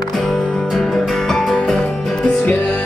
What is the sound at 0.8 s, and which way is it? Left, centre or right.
Music, centre.